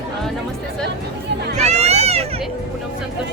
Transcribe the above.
नमस्ते sir, मी जाधववाडीतून बोलते, पूनम संतोष.